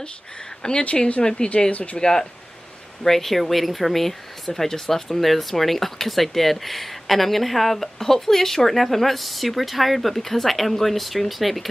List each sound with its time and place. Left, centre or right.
0.6 s speech: left
0.9 s speech: left
1.7 s speech: left
2.0 s speech: left
3.0 s speech: centre